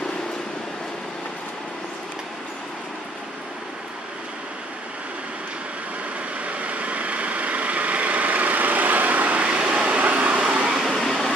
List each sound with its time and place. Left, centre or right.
6.4 s vehicle: right
10.9 s vehicle: centre